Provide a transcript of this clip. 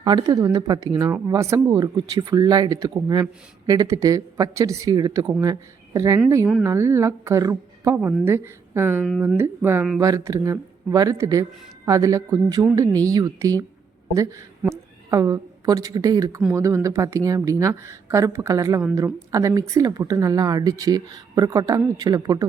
அடுத்தது வந்து பார்த்திங்கன்னா வசம்பு ஒரு குச்சி ஃபுல்லாக எடுத்துக்கோங்க. எடுத்துகிட்டு பச்சரிசி எடுத்துக்கோங்க. ரெண்டையும் நல்லா கருப்பாக வந்து வந்து வறுத்துருங்க. வறுத்துட்டு அதில் கொஞ்சோண்டு நெய் ஊற்றி வந்து பொரிச்சிக்கிட்டே இருக்கும்போது வந்து பார்த்திங்க அப்படின்னா கருப்பு கலரில் வந்துடும். அதை மிக்சியில் போட்டு நல்லா அடித்து ஒரு கொட்டாங்குச்சியில் போட்டு.